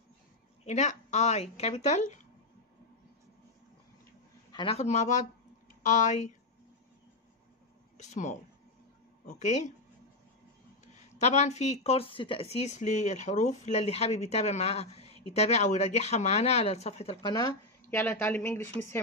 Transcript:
هنا I capital، هناخد مع بعض I small. Okay، طبعا في كورس تأسيس للحروف للي حابب يتابع معاه، يتابع أو يراجعها معانا على صفحة القناة يلا نتعلم English Miss.